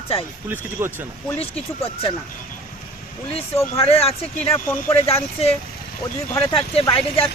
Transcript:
চাই। পুলিশ কিছু করছে না? পুলিশ কিছু করছে না। পুলিশ ও ঘরে আছে কিনা ফোন করে জানছে, ও যদি ঘরে থাকছে, বাইরে যাচ্ছে।